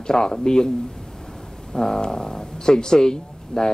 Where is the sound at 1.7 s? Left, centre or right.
Left.